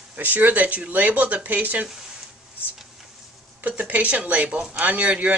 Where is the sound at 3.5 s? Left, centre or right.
Right.